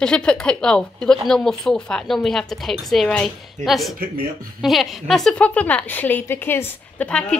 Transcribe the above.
I should put Coke. Oh, you've got the normal full fat. Normally you have the Coke Zero. That's pick me up. Yeah, that's the problem actually, because the package.